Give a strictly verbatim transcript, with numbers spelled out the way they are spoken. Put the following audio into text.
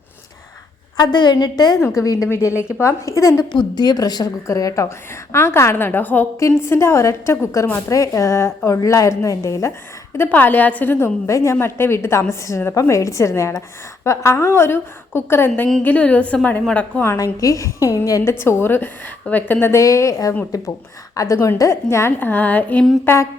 അത് കഴിഞ്ഞിട്ട് നമുക്ക് വീണ്ടും വീഡിയോയിലേക്ക് പോകാം. ഇതെന്റെ പുതിയ പ്രഷർ കുക്കർ കേട്ടോ. ആ കാണുന്നുണ്ടോ, ഹോക്കിൻസിന്റെ ഒരൊറ്റ കുക്കർ മാത്രമേ ഉള്ളായിരുന്നു എന്റെ കയ്യിൽ. ഇത് പാലുകാച്ചിന് മുമ്പേ ഞാൻ മറ്റേ വീട്ടിൽ താമസിച്ചിരുന്നപ്പം മേടിച്ചിരുന്നതാണ്. അപ്പോൾ ആ ഒരു കുക്കർ എന്തെങ്കിലും ഒരു ദിവസം പണി മുടക്കുവാണെങ്കിൽ എന്റെ ചോറ് വെക്കുന്നതേ മുട്ടിപ്പോവും. അതുകൊണ്ട് ഞാൻ ഇമ്പാക്റ്റ്.